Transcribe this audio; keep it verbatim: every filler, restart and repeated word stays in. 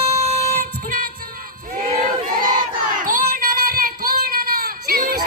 कुणाचा? कोण आला रे, कोण आला?